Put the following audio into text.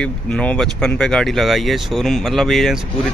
9:55 पे गाड़ी लगाई है शोरूम, मतलब एजेंसी पूरी।